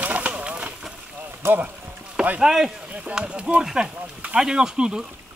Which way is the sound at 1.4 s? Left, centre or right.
Right.